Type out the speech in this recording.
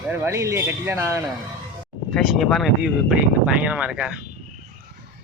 வேறு வழி இல்லையே, கட்டி தானே ஆகணும். கைஸ், இங்கே பாருங்கள், வியூ எப்படி இருக்கு, பயங்கரமாக இருக்கா?